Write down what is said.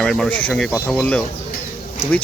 গ্রামের মানুষের সঙ্গে কথা বললেও খুবই।